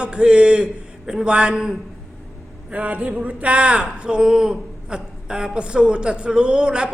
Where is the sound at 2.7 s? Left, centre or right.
Right.